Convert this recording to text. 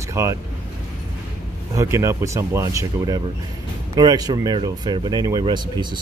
Caught hooking up with some blonde chick or whatever, or extramarital affair. But anyway, rest in peace to